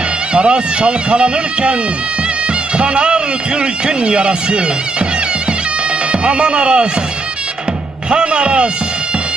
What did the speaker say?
Aras çalkalanırken kanar Türk'ün yarası. Aman Aras, Han Aras.